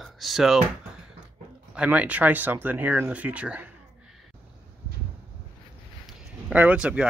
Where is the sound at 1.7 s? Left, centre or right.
Centre.